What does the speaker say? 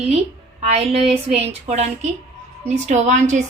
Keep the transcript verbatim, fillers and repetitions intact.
ఆయిల్లో వేసి వేయించుకోవడానికి నేను స్టవ్ ఆన్ చేసి.